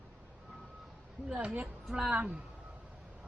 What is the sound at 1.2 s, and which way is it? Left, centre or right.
Speech, centre.